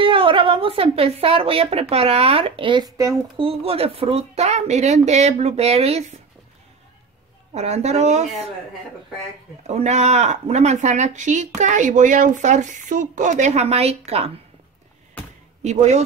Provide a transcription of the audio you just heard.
Ahora vamos a empezar. Voy a preparar un jugo de fruta. Miren, de blueberries, arándanos, una manzana chica, y voy a usar suco de Jamaica. Y voy a